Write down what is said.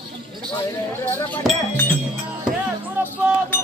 தூரப்போ.